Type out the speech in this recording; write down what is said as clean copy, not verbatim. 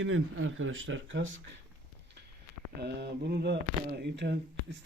Arkadaşlar kask. Bunu da internet.